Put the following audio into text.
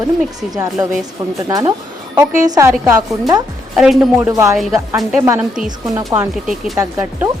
Mixie జార్లో వేసుకుంటున్నాను. ఒకేసారి కాకుండా 2-3 వాయిల్గా, అంటే మనం తీసుకున్న క్వాంటిటీకి తగ్గట్టు.